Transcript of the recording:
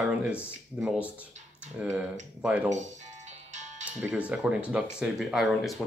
Iron is the most vital because according to Dr. Sebi, iron is what